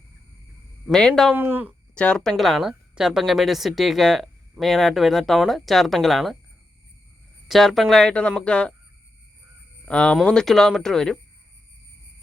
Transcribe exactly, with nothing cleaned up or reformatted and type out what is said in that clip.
Main town ചേർപ്പെങ്കലാണ്. Cherpunkal media സിറ്റിയൊക്കെ മെയിനായിട്ട് വരുന്ന town ചേർപ്പെങ്കലാണ്. ചേർപ്പെങ്കലായിട്ട് നമുക്ക് ആ, മൂന്ന് കിലോമീറ്റർ വരും.